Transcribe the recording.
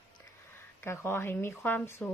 ก็ขอให้มีความสุ